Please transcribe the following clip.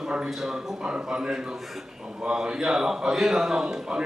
పండించే వరకు 12 ఇవాళ 15 అన్నాము. 12.